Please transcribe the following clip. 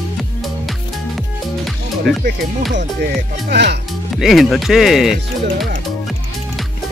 Vamos los pejes montes, papá. Lindo, che.